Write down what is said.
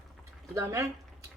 그 다음에.